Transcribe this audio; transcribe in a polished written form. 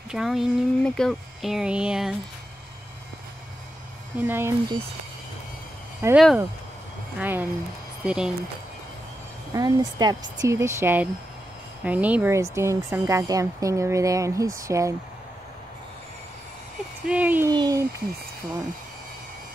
Drawing in the goat area. And I am just, hello! I am sitting on the steps to the shed. Our neighbor is doing some goddamn thing over there in his shed. It's very peaceful.